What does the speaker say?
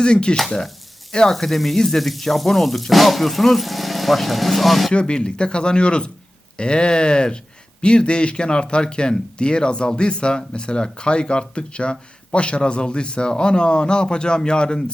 Sizinki işte. E-Akademi'yi izledikçe, abone oldukça ne yapıyorsunuz? Başarınız artıyor, birlikte kazanıyoruz. Eğer bir değişken artarken diğer azaldıysa, mesela kaygı arttıkça başarı azaldıysa, ana ne yapacağım yarın?